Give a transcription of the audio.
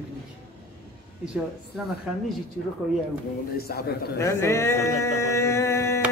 İşte strana xemî jî çîroka wî ew. Vallahi saat.